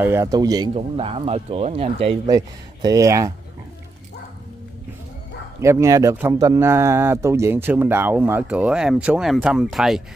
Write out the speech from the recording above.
Tu viện cũng đã mở cửa nha anh chị. Thì em nghe được thông tin tu viện Sư Minh Đạo mở cửa, em xuống em thăm thầy.